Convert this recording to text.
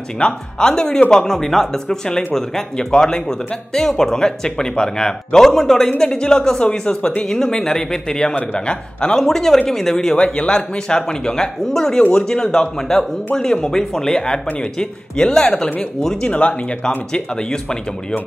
அந்த வீடியோ பார்க்கணும் அப்படின்னா டிஸ்கிரிப்ஷன்லையும் கொடுத்துருக்கேன், இங்க கார்ட்லையும் கொடுத்துருக்கேன். தேவைப்படுறவங்க செக் பண்ணி பாருங்க. கவர்மெண்டோட இந்த டிஜிலாக்கர் சர்வீசஸ் பத்தி இன்னுமே நிறைய பேர் தெரியாம இருக்கிறாங்க. அதனால முடிஞ்ச வரைக்கும் இந்த வீடியோவை எல்லாருக்குமே ஷேர் பண்ணிக்கோங்க. உங்களுடைய ஒரிஜினல் டாக்குமெண்ட்டை உங்களுடைய மொபைல் போன்லயே ஆட் பண்ணி வச்சு எல்லா இடத்துலயுமே ஒரிஜினலா நீங்க காமிச்சு அதை யூஸ் பண்ணிக்க முடியும்.